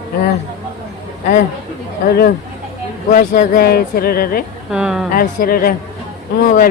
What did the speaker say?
হ্যাঁ, হলো পয়সা দেয় ছেলেটারে, আর ছেলেটা মোবাইল।